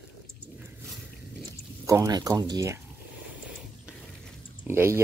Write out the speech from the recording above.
Con này con gì? Gãy.